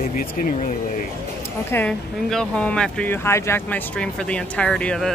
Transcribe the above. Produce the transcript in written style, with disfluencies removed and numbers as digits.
Baby, it's getting really late. Okay, we can go home after you hijacked my stream for the entirety of it.